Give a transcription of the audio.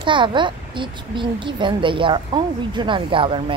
Have each been given their own regional government.